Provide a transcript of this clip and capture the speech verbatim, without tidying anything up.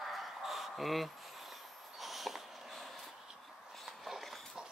응.